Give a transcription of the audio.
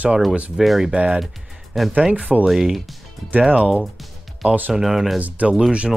Solder was very bad, and thankfully Del, also known as Delusional.